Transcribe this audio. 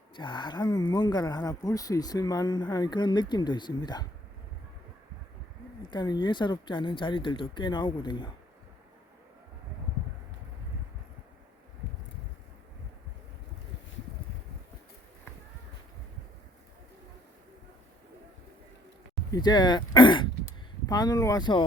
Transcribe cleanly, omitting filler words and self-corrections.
잘하면 뭔가를 하나 볼 수 있을 만한 그런 느낌도 있습니다. 일단은 예사롭지 않은 자리들도 꽤 나오거든요. 이제 반으로 와서.